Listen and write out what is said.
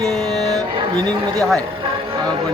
विनिंगमध्ये आहे.